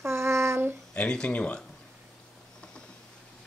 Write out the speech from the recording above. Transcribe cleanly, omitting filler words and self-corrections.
Anything you want.